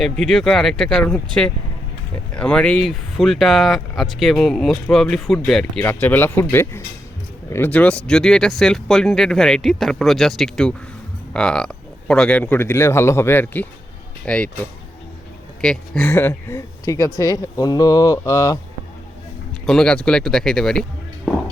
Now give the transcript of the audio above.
Video করার আরেকটা কারণ হচ্ছে আমার এই ফুলটা আজকে মোস্ট প্রবাবলি ফুটবে আর কি, রাত্রেবেলা ফুটবে। যদিও এটা self pollinated variety, তারপরও জাস্ট একটু পরাগায়ন করে দিলে ভালো হবে আর কি। এই তো, ওকে, ঠিক আছে। অন্য গাছগুলো একটু দেখাইতে পারি।